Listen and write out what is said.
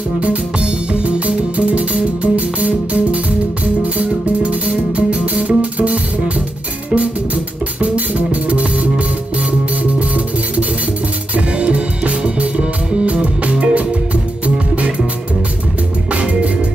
(no speech)